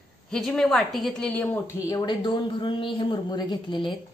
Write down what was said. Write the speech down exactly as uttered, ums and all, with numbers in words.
हे जी मी वाटी घेतलेली आहे मोठी, एवढे दोन भरून मी हे मुरमुरे घेतलेले आहेत.